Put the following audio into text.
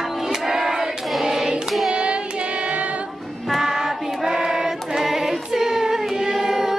Happy birthday to you. Happy birthday to you.